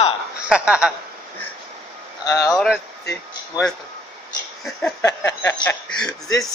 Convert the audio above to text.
Ahora sí, muestra. Здесь.